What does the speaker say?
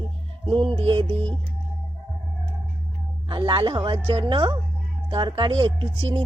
নুন দিয়ে দিই, আর লাল হওয়ার জন্য তরকারি একটু চিনি।